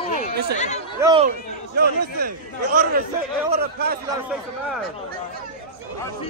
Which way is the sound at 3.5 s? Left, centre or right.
Right.